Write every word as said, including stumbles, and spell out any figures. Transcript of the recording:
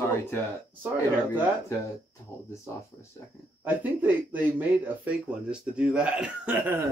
Sorry to Sorry about that. To, to hold this off for a second. I think they, they made a fake one just to do that.